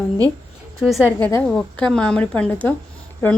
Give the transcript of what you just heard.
ఉంది. చూసారు కదా, ఒక్క మామిడి పండుతో రెండు.